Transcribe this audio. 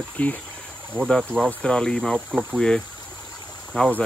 Všetkých. Voda tu v Austrálii ma obklopuje naozaj.